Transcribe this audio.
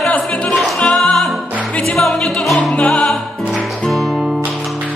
Разве трудно? Ведь и вам не трудно.